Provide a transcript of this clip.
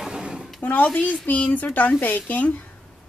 When all these beans are done baking,